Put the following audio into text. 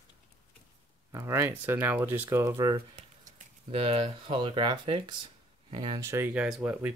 Alright, so now we'll just go over the holographics and show you guys what we